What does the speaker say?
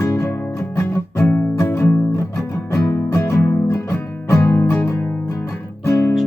(no speech)